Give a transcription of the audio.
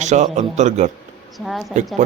અંતર્ગત એક.